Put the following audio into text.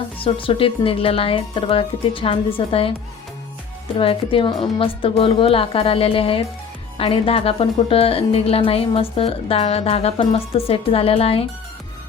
सुटसुटीत निघलेला आहे. तर बघा किती छान दिसत आहे. तर बघा किती मस्त गोल गोल आकार आलेले आहेत आणि धागा पण कुठं निघला नाही. मस्त धागा पण मस्त सेट झालेला आहे.